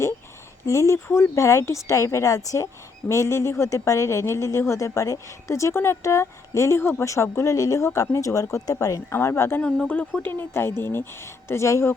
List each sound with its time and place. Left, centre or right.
0.6 s a woman's voice: left
9.6 s a woman's voice: centre; by 11.9 s left